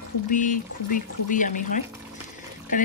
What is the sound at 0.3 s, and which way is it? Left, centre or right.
Speech, left.